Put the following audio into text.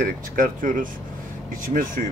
Çıkartıyoruz. İçme suyu.